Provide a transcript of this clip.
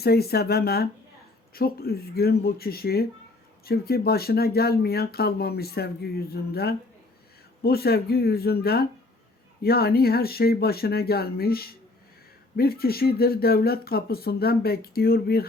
Kimseyi sevemem. Çok üzgün bu kişi. Çünkü başına gelmeyen kalmamış sevgi yüzünden. Bu sevgi yüzünden yani her şey başına gelmiş. Bir kişidir devlet kapısından bekliyor bir.